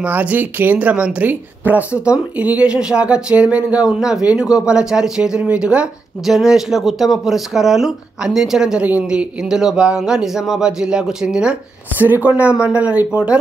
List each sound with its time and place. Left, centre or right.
0.0 s speech: right
6.2 s speech: centre
8.8 s speech: centre
12.0 s speech: right